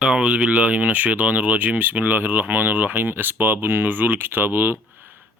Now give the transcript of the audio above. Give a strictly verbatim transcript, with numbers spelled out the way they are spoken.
Euzu billahi mineşşeytanirracim. Bismillahirrahmanirrahim. Esbabun Nuzul kitabı.